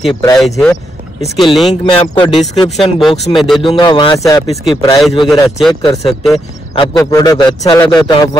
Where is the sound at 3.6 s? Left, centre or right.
Centre.